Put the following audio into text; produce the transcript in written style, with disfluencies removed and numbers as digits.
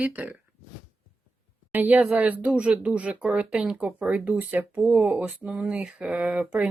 Вітер. Я зараз дуже-дуже коротенько пройдуся по основних.